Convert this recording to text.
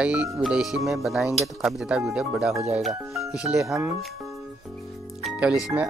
Video इसी में बनाएंगे तो काफ़ी ज़्यादा वीडियो बड़ा हो जाएगा, इसलिए हम केवल इसमें।